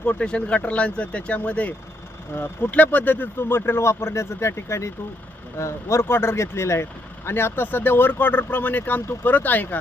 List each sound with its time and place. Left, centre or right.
0.0 s speech: centre